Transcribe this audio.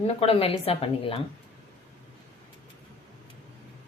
இன்னும் கூட மெலிசாக பண்ணிக்கலாம்.